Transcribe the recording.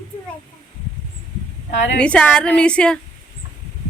മീശ ആരുടെ മീശയാ?